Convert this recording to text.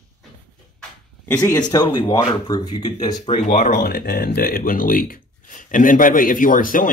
You see, it's totally waterproof. You could spray water on it and it wouldn't leak. And then, by the way, if you are sewing